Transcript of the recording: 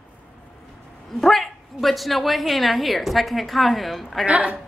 Brent, but you know what? He ain't out here, so I can't call him. I gotta.